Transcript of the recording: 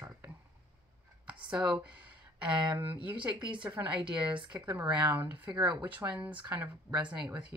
Jargon. So you can take these different ideas, kick them around, figure out which ones kind of resonate with